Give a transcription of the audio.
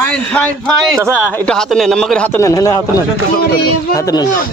Fine fine fine. চাচা, একটু হাতে নেন, আমাকে হাতে নেন, হ্যাঁ, হাতে নেন, হাতে নেন।